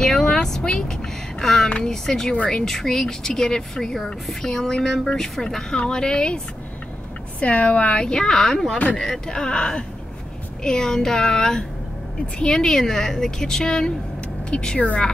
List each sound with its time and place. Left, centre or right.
0.0 s vehicle: centre
1.4 s a sound: centre
1.8 s speech: centre
7.3 s speech: left; by 8.7 s centre
9.3 s speech: centre
14.5 s speech: left